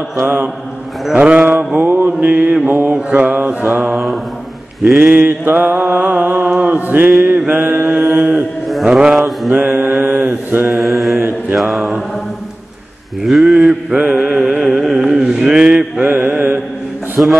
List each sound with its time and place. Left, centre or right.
1.1 s mantra: right
1.8 s mantra: right
3.9 s mantra: centre
5.1 s mantra: right
8.8 s mantra: centre
9.5 s mantra: right
10.8 s mantra: centre
13.2 s a sound: centre
14.1 s music: centre
14.6 s carnatic music: centre
15.6 s mantra: right